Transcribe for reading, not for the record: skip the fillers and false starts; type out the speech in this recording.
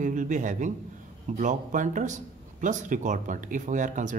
We will be having block pointers plus record pointer if we are considering.